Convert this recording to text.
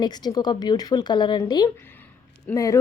Next ఇంకొక beautiful colour అండి, maroon.